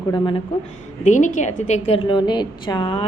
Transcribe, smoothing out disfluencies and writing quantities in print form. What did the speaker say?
కూడా మనకు దీనికి అతి దగ్గరలోనే చాలా.